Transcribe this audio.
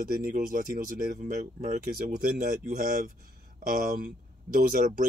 They're Negroes, Latinos, and Native Americans. And within that, you have those that are breaking.